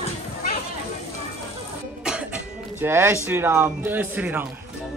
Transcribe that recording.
Jai Shri Ram. Jai Shri Ram.